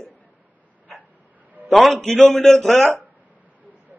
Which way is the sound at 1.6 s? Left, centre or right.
Right.